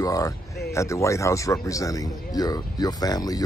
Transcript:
You are at the White House representing your family, your